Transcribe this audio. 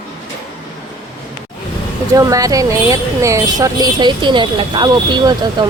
જો મારે ને એકને શરદી થઈ હતી ને એટલે કાવો પીવો તો.